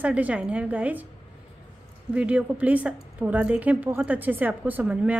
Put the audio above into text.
सा डिजाइन है guys. Video को प्लीज़ पूरा देखें, बहुत अच्छे से आपको समझ में।